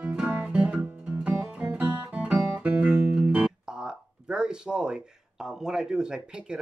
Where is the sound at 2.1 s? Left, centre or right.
Centre.